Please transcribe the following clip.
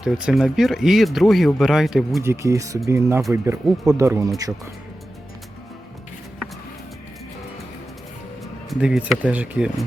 Цей набір, і другий обирайте будь-який собі на вибір у подаруночок. Дивіться, теж які.